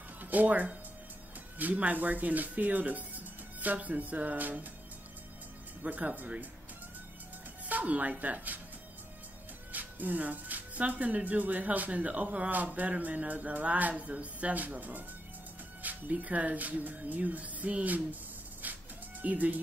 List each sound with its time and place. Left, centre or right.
0.2 s speech: right
5.9 s speech: right
7.6 s speech: right
9.7 s speech: right
19.2 s speech: right